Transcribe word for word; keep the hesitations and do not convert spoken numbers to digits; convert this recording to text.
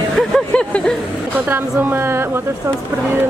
Encontramos uma Waterstones perdida.